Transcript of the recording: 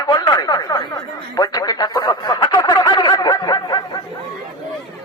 বললো রে, বলছে কি ঠাকুর, আচ্ছা।